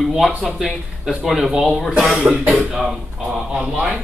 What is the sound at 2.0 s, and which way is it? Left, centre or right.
Speech, centre.